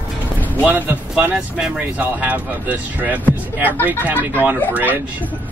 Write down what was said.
One of the funnest memories I'll have of this trip is every time we go on a bridge,